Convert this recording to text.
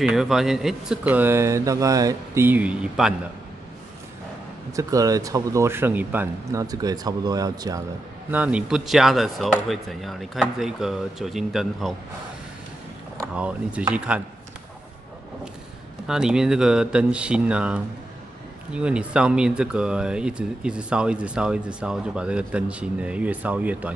你会发现，这个大概低于一半了，这个差不多剩一半，那这个也差不多要加了。那你不加的时候会怎样？你看这个酒精灯吼，好，你仔细看，它里面这个灯芯啊，因为你上面这个一直一直烧，一直烧，一直烧，就把这个灯芯呢越烧越短。